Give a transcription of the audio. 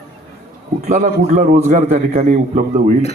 कुठला ना कुठला रोजगार त्या ठिकाणी उपलब्ध होईल.